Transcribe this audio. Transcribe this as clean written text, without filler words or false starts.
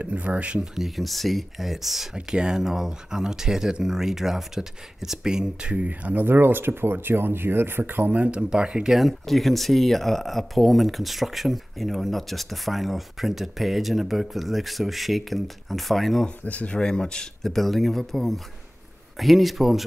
Version, and you can see it's again all annotated and redrafted. It's been to another Ulster poet, John Hewitt, for comment and back again. You can see a poem in construction, you know, not just the final printed page in a book that looks so chic and final. This is very much the building of a poem. Heaney's poems